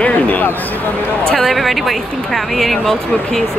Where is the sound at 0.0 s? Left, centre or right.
Left.